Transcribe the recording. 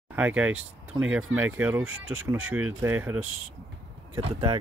Hi guys, Tony here from AK Autos. Just going to show you today how to get the